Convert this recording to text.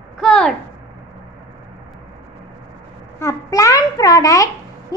Curd. A plant product.